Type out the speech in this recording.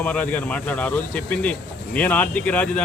రాజు గారు మాట్లాడు. ఆ రోజు చెప్పింది, నేను ఆర్థిక రాజధాని.